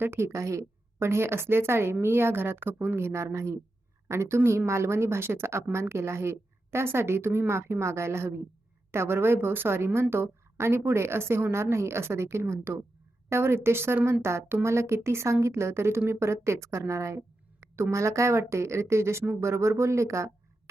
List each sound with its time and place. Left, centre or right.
0.0 s a woman's voice: right
0.3 s a woman's voice: right